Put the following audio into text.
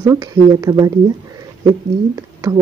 هي 8 2.